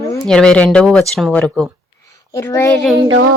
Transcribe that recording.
22వ వచనము వరకు. 22వ.